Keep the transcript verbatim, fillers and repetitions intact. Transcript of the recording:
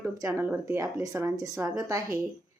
YouTube चॅनलवरती आपले सर्वांचे स्वागत आहे.